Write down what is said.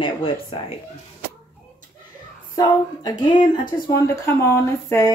That website. So again, I just wanted to come on and say